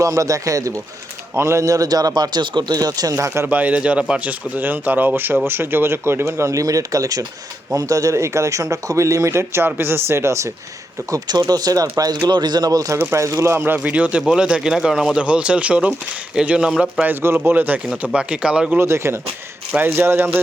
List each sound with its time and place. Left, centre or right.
0.0 s a man's voice: right
3.2 s speech: right
3.4 s speech: centre; by 10.5 s right
11.4 s a man's voice: right
12.3 s speech: right
13.0 s speech: right
13.7 s speech: centre
17.0 s speech: right
18.0 s speech: centre
18.8 s speech: right